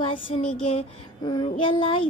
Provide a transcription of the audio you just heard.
ವಾಸನೆಗೆ ಎಲ್ಲ.